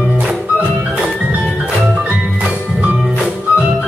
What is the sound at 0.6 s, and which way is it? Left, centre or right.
Music, right.